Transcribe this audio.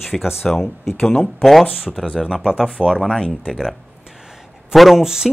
Notificação e que eu não posso trazer na plataforma na íntegra. Foram 5.